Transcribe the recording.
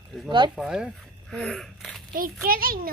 There's no more fire? He's getting.